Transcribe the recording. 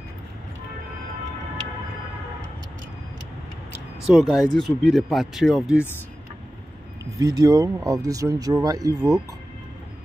So guys, this will be the part 3 of this video of this Range Rover Evoque.